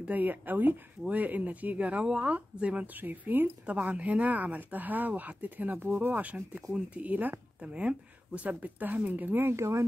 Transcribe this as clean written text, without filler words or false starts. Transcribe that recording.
ضيق قوي، والنتيجة روعة زي ما أنتم شايفين. طبعا هنا عملتها وحطيت هنا بورو عشان تكون تقيلة، تمام، وثبتها من جميع الجوانب.